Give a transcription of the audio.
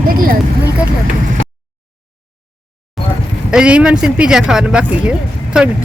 કેટલો બિલ કેટલો? હજી હિમાંશી પીઝા ખાવાનું બાકી છે થોડી.